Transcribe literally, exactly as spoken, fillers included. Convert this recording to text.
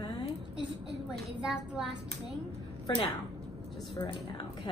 Okay. Is, is wait, is that the last thing? For now, just for right now, okay.